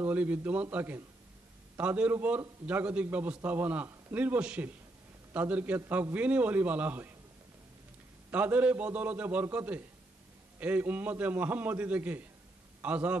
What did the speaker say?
ওলি বিদ্যমান থাকেন, তাদের উপর জাগতিক ব্যবস্থাপনা নির্ভরশীল, তাদেরকে তাকভিনী ওলি বলা হয়। তাদের এই বদলতে বরকতে এই উম্মতে মুহাম্মদী থেকে আযাব।